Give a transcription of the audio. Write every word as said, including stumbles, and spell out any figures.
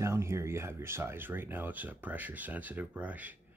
Down here you have your size. Right now it's a pressure sensitive brush.